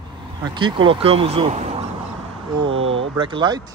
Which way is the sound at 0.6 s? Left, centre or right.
Centre.